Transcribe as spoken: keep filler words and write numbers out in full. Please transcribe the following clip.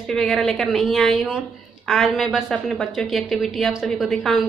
वगैरह लेकर नहीं आई हूँ। आज मैं बस अपने बच्चों की एक्टिविटी आप सभी को दिखाऊंगी।